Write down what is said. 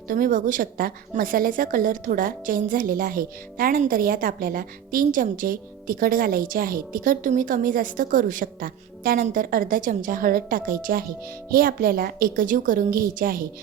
तुम्ही बघू शकता मसाल्याचा कलर थोडा चेंज झालेला आहे. त्यानंतर यात आपल्याला 3 चमचे तिखट घालायचे आहे. तिखट तुम्ही कमी जास्त करू शकता. त्यानंतर अर्धा चमचा हळद टाकायची आहे. हे आपल्याला एकजीव करून घ्यायचे आहे.